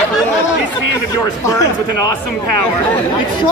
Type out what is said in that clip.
This hand of yours burns with an awesome power.